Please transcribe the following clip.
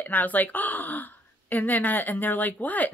And I was like, oh, and they're like, what?